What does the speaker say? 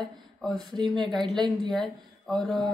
और फ्री में गाइडलाइन दिया है और।